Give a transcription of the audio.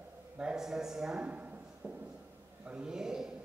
Backslash n और ये।